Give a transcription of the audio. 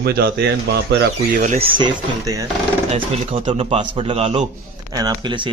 में जाते हैं, वहाँ पर आपको ये वाले सेफ मिलते हैं। इसमें लिखा होता है अपना पासवर्ड लगा लो एंड आपके लिए सेफ।